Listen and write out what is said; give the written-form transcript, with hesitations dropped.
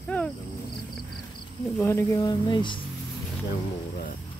Ano ba na kayo nice? Yang mura.